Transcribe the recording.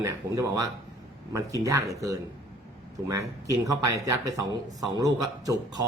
เนี่ยผมจะบอกว่า มันกินยากเหลือเกิน ถูกไหมกินเข้าไปยัดไปสองลูกก็จุกคอ